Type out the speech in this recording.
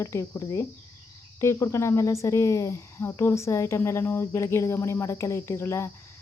Tea ಕುಡ್ದು, tea ಕುಡ್ಕೊಂಡು ಆಮೇಲೆ ಸರಿ ಟೂಲ್ಸ್ ಐಟಮ್ನೆಲ್ಲನೂ ಬೆಳಗ್ಗೆ ಇಳಿಗೆ ಮಣಿ ಮಾಡೋಕ್ಕೆಲ್ಲ ಇಟ್ಟಿದ್ರಲ್ಲ.